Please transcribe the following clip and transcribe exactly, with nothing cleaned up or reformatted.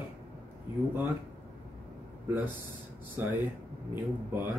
U R plus psi mu bar.